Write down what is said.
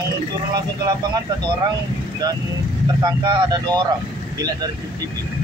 Turun langsung ke lapangan satu orang dan tersangka ada dua orang, dilihat dari CCTV.